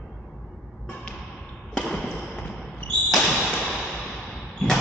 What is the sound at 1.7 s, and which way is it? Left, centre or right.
Basketball bounce, centre.